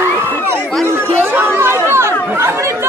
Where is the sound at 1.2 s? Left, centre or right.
Right.